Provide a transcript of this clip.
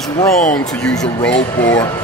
Wrong to use a roll bar.